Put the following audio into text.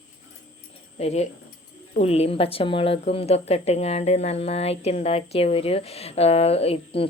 ഒരു ഉള്ളിയും പച്ചമുളകും ഇതൊക്കെ ഇട്ടുങ്ങാണ്ട് നന്നായിട്ട് ഉണ്ടാക്കിയ ഒരു.